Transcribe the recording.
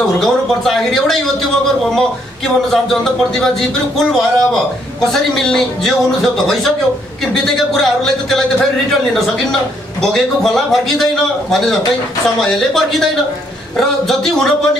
हुर्काउनु पर्छ। आखिर एउटै हो त्यो। म के भन्न चाहन्छु भन्दा प्रतिभाजी पनि कुल भएर अब कसरी मिल्ने, जे हुनु थियो त भइसक्यो, किन बितेका कुराहरूलाई त त्यसलाई त फेरि रिटर्न लिन सकिन्न। बगेको खोला फर्किँदैन भने जस्तै समयले फर्किँदैन र जति हुन पर्ने।